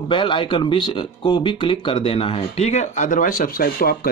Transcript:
Bell icon को भी click कर देना है, ठीक है। अदरवाइज सब्सक्राइब तो आप कर।